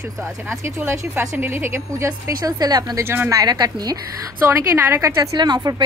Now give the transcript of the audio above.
সুস্থ আছেন। আজকে চলে আসি ফ্যাশন ডেলি থেকে পূজা স্পেশাল সেলে আপনাদের জন্য নায়রা কাট নিয়ে। সো অনেকেই নায়রা কাট চাচ্ছিলেন, অফার।